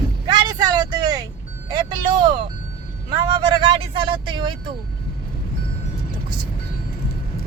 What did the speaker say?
गाडी चालवतोय. ए पिल्लू, मामा बरं गाडी चालवतोय होय तू. तो कसं?